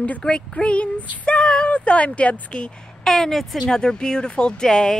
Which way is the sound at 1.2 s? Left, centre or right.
Left.